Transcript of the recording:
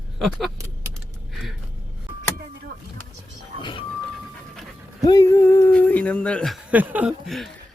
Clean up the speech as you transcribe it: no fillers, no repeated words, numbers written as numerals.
아이고, 이놈들.